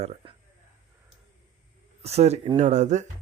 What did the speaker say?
சரி, என்னடா இது?